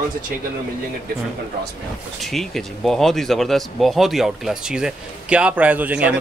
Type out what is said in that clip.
5 से 6 कलर मिल जाएंगे different contrast में आपको। ठीक है जी, बहुत ही ज़बरदस्त, बहुत ही आउट क्लास चीज़ है। क्या प्राइस हो जाएंगे?